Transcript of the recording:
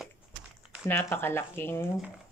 Napakalaking